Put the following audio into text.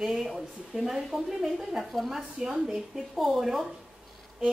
O el sistema del complemento es la formación de este poro.